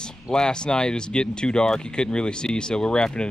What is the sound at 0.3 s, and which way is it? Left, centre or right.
Speech, centre.